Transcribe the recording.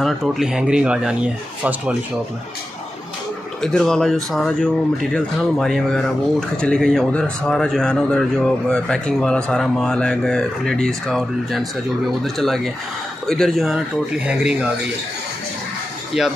ना टोटली हैंगरिंग आ जानी है फर्स्ट वाली शॉप में। तो इधर वाला जो सारा जो मटेरियल था ना, अलमारियाँ वगैरह, वो उठ के चली गई हैं उधर। सारा जो है ना उधर जो पैकिंग वाला सारा माल है लेडीज़ का और जेंट्स का जो भी उधर चला गया। तो इधर जो है ना टोटली हैंगरिंग आ गई है। ये आप।